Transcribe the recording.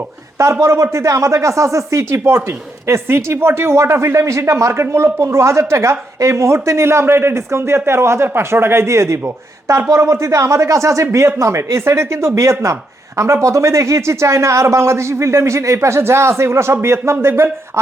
তার পরবর্তীতে আমাদের কাছে আছে সিটি পটি। এই সিটি পটি ওয়াটার ফিল্টার মেশিনটা মার্কেট মূল্য 15,000 টাকা। এই মুহূর্তে নিলে আমরা এটা ডিসকাউন্ট দিয়ে 13,500 টাকায় দিয়ে দিব। তার পরবর্তীতে আমাদের কাছে আছে ভিয়েতনামের, এই সাইডে কিন্তু ভিয়েতনাম। আমরা প্রথমে দেখিয়েছি চায়না আর বাংলাদেশি ফিল্টার মেশিন, এই পাশে যা আছে এগুলো সব ভিয়েতনাম দেখবেন।